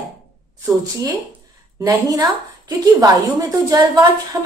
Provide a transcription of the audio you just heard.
सोचिए। नहीं ना, क्योंकि वायु में तो जल वाष्प।